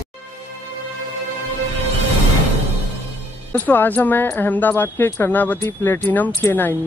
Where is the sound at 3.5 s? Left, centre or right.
Left.